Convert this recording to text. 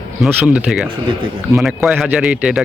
নরসিংদী থেকে। নরসিংদী থেকে। মানে কয় হাজার ইট এটা?